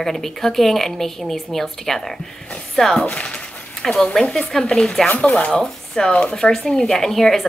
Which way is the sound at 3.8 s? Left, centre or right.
Centre.